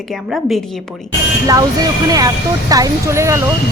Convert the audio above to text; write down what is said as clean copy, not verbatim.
থেকে আমরা বেরিয়ে পড়ি। ব্লাউজের ওখানে এত টাইম চলে গেল।